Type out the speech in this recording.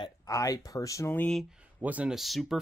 I personally wasn't a super